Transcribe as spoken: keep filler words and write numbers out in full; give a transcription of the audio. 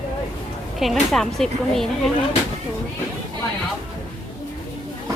เข่งละสามสิบก็มีนะคะ